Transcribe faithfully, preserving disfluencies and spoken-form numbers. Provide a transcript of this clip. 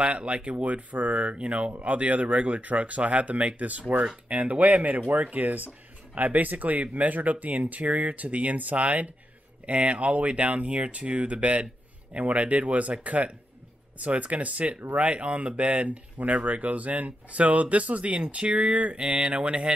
Like it would for, you know, all the other regular trucks. So I had to make this work. And the way I made it work is I basically measured up the interior to the inside and all the way down here to the bed. And what I did was I cut, so it's gonna sit right on the bed whenever it goes in. So this was the interior, and I went ahead